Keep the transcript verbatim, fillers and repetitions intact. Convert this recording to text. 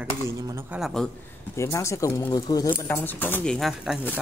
Cái gì nhưng mà nó khá là bự. Thì em Thắng sẽ cùng mọi người khui thử bên trong nó sẽ có cái gì ha. Đây người ta.